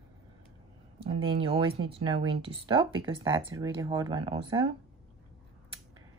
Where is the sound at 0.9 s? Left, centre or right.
Right.